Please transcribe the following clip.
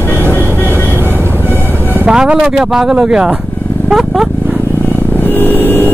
पागल हो गया, पागल हो गया।